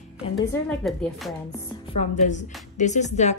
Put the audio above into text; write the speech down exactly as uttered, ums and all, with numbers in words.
And these are like the difference from this. This is the